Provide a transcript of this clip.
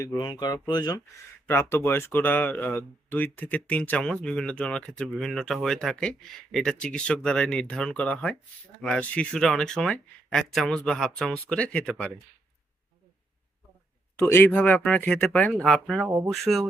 গ্রহণ করা প্রয়োজন। প্রাপ্তবয়স্করা 2 থেকে 3 চামচ, বিভিন্ন জনের ক্ষেত্রে বিভিন্নটা হয়ে থাকে, এটা চিকিৎসক দ্বারাই নির্ধারণ করা হয়। আর শিশুরা অনেক সময় 1 চামচ বা হাফ চামচ করে খেতে পারে। তো এইভাবে আপনারা খেতে পারেন। আপনারা অবশ্যই।